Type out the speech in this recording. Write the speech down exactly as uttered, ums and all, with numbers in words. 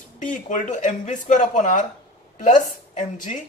T equal to M V square upon R plus M G.